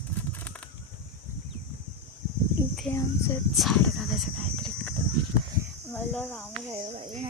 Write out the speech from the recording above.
इथे आमचं झाड कापायचं काहीतरी मला काम राहिलं पाहिजे.